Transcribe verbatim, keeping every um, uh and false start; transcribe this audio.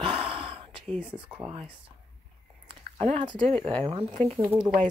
Jesus Christ. I know how to do it though. I'm thinking of all the ways.